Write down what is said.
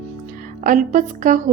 अल्पच का.